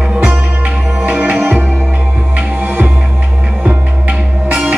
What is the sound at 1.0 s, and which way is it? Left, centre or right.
Music, right.